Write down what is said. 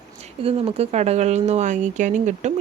ഇത് നമുക്ക് കടകളിൽ നിന്ന് വാങ്ങിക്കാനും കിട്ടും.